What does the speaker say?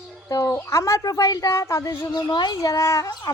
তো আমার প্রোফাইলটা তাদের জন্য নয় যারা।